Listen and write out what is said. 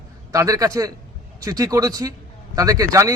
তাদের কাছে চিঠি করেছি, তাদেরকে জানিয়ে।